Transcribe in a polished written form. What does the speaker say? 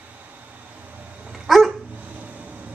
(no speech)